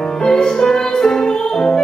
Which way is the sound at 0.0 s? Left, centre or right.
Centre.